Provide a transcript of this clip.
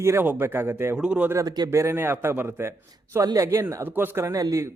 ಹುಡುಗಿರೇ ಹೋಗ್ಬೇಕಾಗತ್ತೆ. ಹುಡುಗರು ಹೋದ್ರೆ ಅದಕ್ಕೆ ಬೇರೆನೇ ಅರ್ಥ ಬರುತ್ತೆ. ಸೊ ಅಲ್ಲಿ ಅಗೇನ್ ಅದಕ್ಕೋಸ್ಕರನೇ ಅಲ್ಲಿ.